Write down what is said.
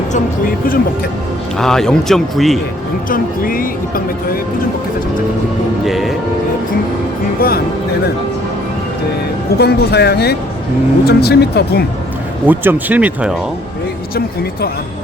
0.92 표준 버켓. 아, 0.92. 예, 0.92 입방미터의 표준 버켓을 장착하고 있고, 예. 이제 붐과 안에는 이제 고강도 사양의 5.7m 붐, 5.7m요. 2.9m arm.